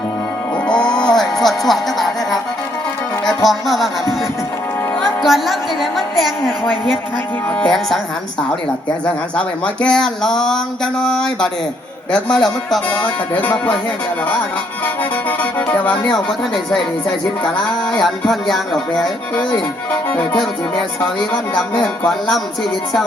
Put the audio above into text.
โอ้ย สวดสวดจักบาทนะครับ แม่ทองมาว่างั้น ก่อนลำจังได๋มาแต่งให้ข่อยเฮ็ดคักเฮ็ด เอาแตงสังหารสาวนี่ล่ะ แตงสังหารสาวไปหมอแคนลองจักหน่อยบาดนี้ เดิกมาแล้วมันต้องลอง ก็เดิกมาพอแฮงแล้วล่ะว่าเนาะ แต่ว่าแนวบ่ทันได้ใช้หนี้ใช้สินกะหลายอันพันอย่างดอกแม่เอ้ย เทิงสิแม่สวีวันดำเนินก่อนลำชีวิตเศร้า